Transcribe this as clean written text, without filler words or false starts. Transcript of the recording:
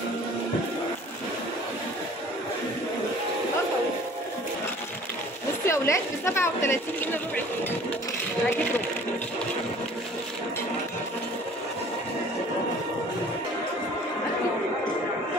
بصوا يا ولاد ب 37 جنيه ربع كيلو. هجيب ربع.